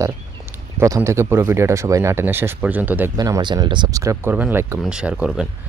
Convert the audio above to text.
প্রথম থেকে পুরো ভিডিওটা সবাই না টেনে শেষ পর্যন্ত দেখবেন। আমার চ্যানেলটা সাবস্ক্রাইব করবেন, like comment share করবেন।